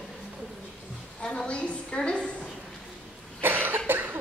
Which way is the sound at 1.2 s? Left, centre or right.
Left.